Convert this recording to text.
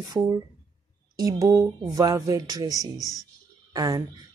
Igbo velvet dresses and.